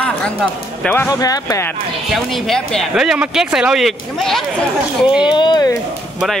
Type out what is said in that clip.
5 ครั้งครับ แต่ว่าเขาแพ้ 8 แถวนี้แพ้ 8 แล้วยังมาเก๊กใส่เราอีก ยังไม่เอ็ก โอ้ยบ่ได้